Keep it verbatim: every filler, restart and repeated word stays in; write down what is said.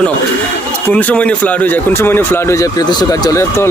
কোন সময় নিয়ে ফ্লাড হয়ে যায়, কোন সময় নিয়ে ফ্লাড হয়ে যায়। প্রিয় দর্শক, আর জলের তো।